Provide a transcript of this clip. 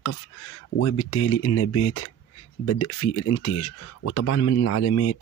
وبالتالي النبات بدأ في الإنتاج. وطبعا من العلامات.